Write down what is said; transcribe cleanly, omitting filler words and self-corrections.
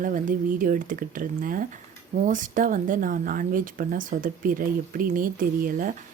வந்து வீடியோ எடுத்துக்கிட்டு இருந்தேன். மோஸ்ட்டாக வந்து நான் நான்வெஜ் பண்ணால் சொதப்பிடுறேன், எப்படின்னே தெரியலை.